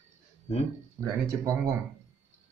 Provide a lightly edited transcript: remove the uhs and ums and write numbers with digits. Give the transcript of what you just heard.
Hmm? Golekne Cipongwong.